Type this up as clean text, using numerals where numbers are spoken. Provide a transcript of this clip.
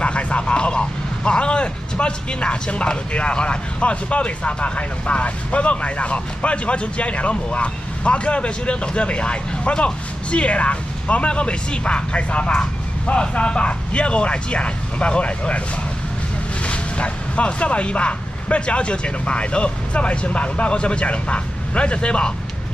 开300好无？好，啊，一包一斤啦，千肉就对啊，好来，吼，一包卖300，开200来。我讲来啦吼，我一块剩这尔拢无啊，好，去卖收冷冻这袂害。我讲四个人，吼，莫讲卖400，开300，吼，300，鱼仔5来，只来200块来，倒来200。来，吼，300鱼肉，欲食少一个200个倒，300千肉200块，啥物食200？来食这无？